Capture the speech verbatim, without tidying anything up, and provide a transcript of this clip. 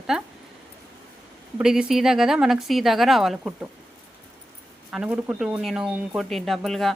ఇప్పుడు ఇది సీదా కదా, మనకు సీదాగా రావాలి కుట్టు. అనుగుడు కుట్టు నేను ఇంకోటి డబుల్గా.